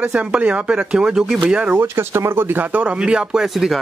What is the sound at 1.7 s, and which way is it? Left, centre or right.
Speech, right.